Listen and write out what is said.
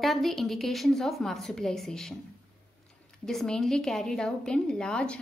What are the indications of marsupialization? It is mainly carried out in large